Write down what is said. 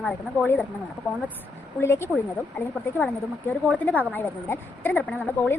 അറിയപ്പെടുന്ന ഗോളീയ ദർപ്പണങ്ങളാണ്. അപ്പോൾ കോൺവെക്സ് ഉള്ളിലേക്ക് കുഴിഞ്ഞതും അല്ലെങ്കിൽ പുറത്തേക്ക് വളഞ്ഞതും ഒക്കെ ഒരു ഗോളത്തിന്റെ ഭാഗമായി വരുന്നതിനാൽ ഇത്തരം ദർപ്പണങ്ങൾ നമ്മൾ ഗോളീയ.